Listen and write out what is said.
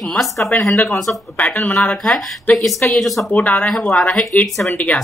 मस्त cup and handle concept pattern बना रखा है, तो इसका ये जो सपोर्ट आ रहा है वो आ रहा है 870 के।